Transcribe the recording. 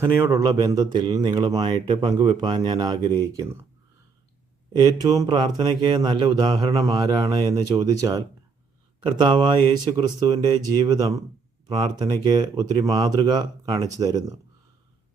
പ്രാർത്ഥനയോടുള്ള ബന്ധത്തിൽ നിങ്ങളുമായിട്ട് പങ്കുവെപ്പാൻ ഞാൻ ആഗ്രഹിക്കുന്നു. ഏറ്റവും പ്രാർത്ഥനയ്ക്ക് നല്ല ഉദാഹരണം ആരാണ് എന്ന് ചോദിച്ചാൽ കർത്താവായ യേശു ക്രിസ്തുവിന്റെ ജീവിതം പ്രാർത്ഥനയ്ക്ക് ഒത്തിരി മാതൃക കാണിച്ചു തരുന്നു.